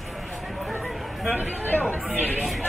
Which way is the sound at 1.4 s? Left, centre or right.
Right.